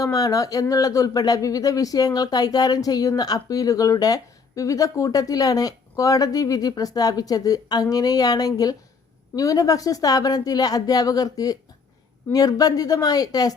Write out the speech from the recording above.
ാണോ എന്നുള്ളതുൾപ്പെടെ വിവിധ വിഷയങ്ങൾ കൈകാര്യം ചെയ്യുന്ന അപ്പീലുകളുടെ വിവിധ കൂട്ടത്തിലാണ് കോടതി വിധി പ്രസ്താവിച്ചത്. അങ്ങനെയാണെങ്കിൽ ന്യൂനപക്ഷ സ്ഥാപനത്തിലെ അധ്യാപകർക്ക് നിർബന്ധിതമായി ടെസ്റ്റ്.